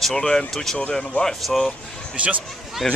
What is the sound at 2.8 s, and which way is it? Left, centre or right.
Speech, centre.